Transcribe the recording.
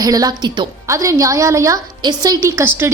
ಹೇಳಲಾಗ್ತಿತ್ತು. ಆದರೆ ನ್ಯಾಯಾಲಯ SIT custody.